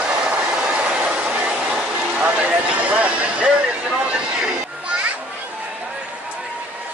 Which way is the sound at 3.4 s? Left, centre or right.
Centre.